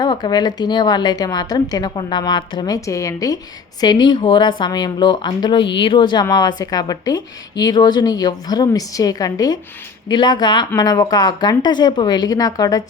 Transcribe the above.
ఒకవేళ తినే వాళ్ళైతే మాత్రం తినకుండా మాత్రమే చేయండి. శని హోరా సమయంలో, అందులో ఈ రోజు అమావాస్య కాబట్టి ఈ రోజుని ఎవ్వరూ మిస్ చేయకండి. ఇలాగా మనం ఒక గంట సేపు వెలిగినా కూడా.